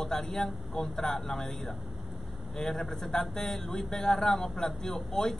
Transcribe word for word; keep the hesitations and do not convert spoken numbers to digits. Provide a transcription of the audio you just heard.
Votarían contra la medida. El representante Luis Vega Ramos planteó hoy.